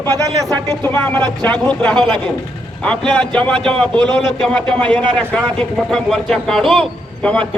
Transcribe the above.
बदलण्यासाठी तुम्हाला आम्हाला जागृत राहावं लागेल. आपल्याला जेव्हा जेव्हा बोलवलं तेव्हा तेव्हा येणाऱ्या काळात एक मोठा मोर्चा काढू तेव्हा.